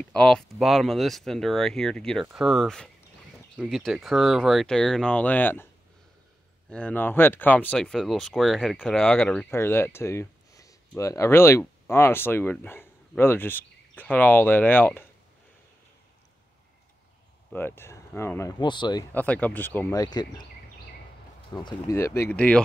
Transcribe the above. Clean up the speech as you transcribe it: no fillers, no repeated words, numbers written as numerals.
Off the bottom of this fender right here to get our curve. So we get that curve right there and all that. And I had to compensate for that little square I had to cut out. I got to repair that too. But I really, honestly would rather just cut all that out. But I don't know. We'll see. I think I'm just going to make it. I don't think it'll be that big a deal.